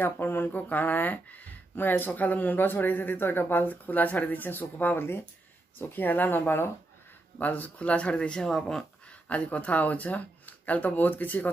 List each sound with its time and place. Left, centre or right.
0.0 s speech: left
7.3 s speech: left; by 8.8 s centre
9.3 s speech: left